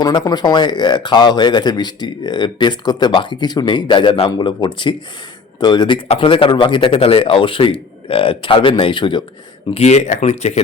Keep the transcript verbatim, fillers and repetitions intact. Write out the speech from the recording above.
কোনো না কোনো সময় আহ, খাওয়া হয়ে গেছে মিষ্টি, টেস্ট করতে বাকি কিছু নেই, যা যা নামগুলো পড়ছি। তো যদি আপনাদের কারোর বাকি থাকে তাহলে অবশ্যই আহ, ছাড়বেন না এই সুযোগ, গিয়ে এখনই চেখে।